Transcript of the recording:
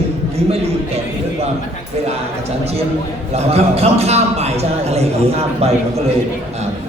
หรือไม่ลืมแต่ด้วยความเวลากระชั้นชิดเราก็ ข้ามข้ามไป ใช่ อะไรอย่างนี้ ข้ามไปมันก็เลย